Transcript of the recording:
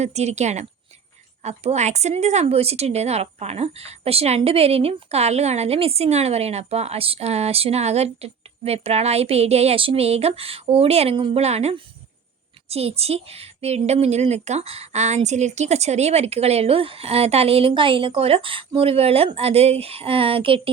നിർത്തിയിരിക്കുകയാണ്. അപ്പോൾ ആക്സിഡൻറ്റ് സംഭവിച്ചിട്ടുണ്ടെന്ന് ഉറപ്പാണ്. പക്ഷെ രണ്ടുപേരേയും കാറിൽ കാണാനില്ല, മിസ്സിങ് ആണ് പറയണത്. അപ്പോൾ അശ്വിനാകെ വെപ്രാളായി പേടിയായി. അശ്വിൻ വേഗം ഓടി ഇറങ്ങുമ്പോഴാണ് ചേച്ചി വീടിന്റെ മുന്നിൽ നിൽക്കുക. അഞ്ജലിക്ക് ചെറിയ പരിക്കുകളേ ഉള്ളൂ. തലയിലും കയ്യിലൊക്കെ ഓരോ മുറിവുകളും അത് കെട്ടി.